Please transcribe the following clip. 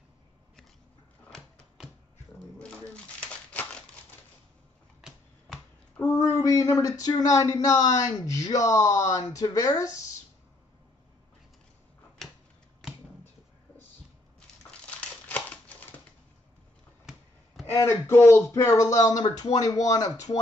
Charlie Lindgren. Ruby, number to 299, John Tavares. John Tavares. And a gold parallel, number 21 of